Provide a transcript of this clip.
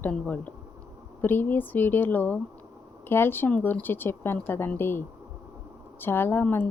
World. Previous వీడియోలో calcium గురించి చెప్పాను కదండి. చాలామంది.